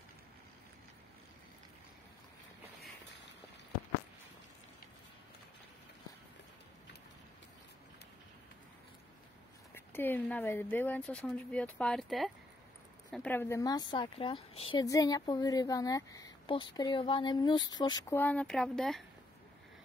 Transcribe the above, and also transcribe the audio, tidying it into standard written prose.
W tym nawet byłem, co są drzwi otwarte. Naprawdę masakra. Siedzenia powyrywane, posprejowane, mnóstwo szkła, naprawdę.